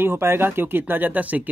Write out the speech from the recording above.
नहीं हो पाएगा, क्योंकि इतना ज़्यादा।